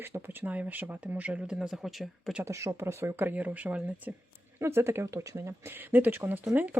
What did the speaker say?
Хто починає вишивати. Може, людина захоче почати з шопера свою кар'єру вишивальниці. Ну, це таке уточнення. Ниточка у нас тоненька.